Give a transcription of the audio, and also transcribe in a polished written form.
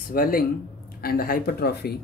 Swelling and hypertrophy.